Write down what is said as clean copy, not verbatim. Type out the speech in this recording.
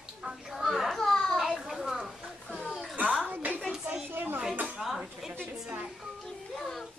Grand et grand. Grand et petit. On fait grand et petit.